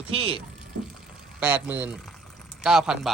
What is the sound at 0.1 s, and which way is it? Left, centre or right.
Speech, centre.